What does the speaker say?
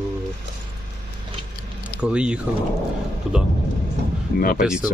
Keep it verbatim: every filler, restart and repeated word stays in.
Коли їхали туди. На позицию.